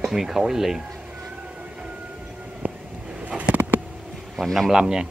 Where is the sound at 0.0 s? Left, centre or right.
Centre.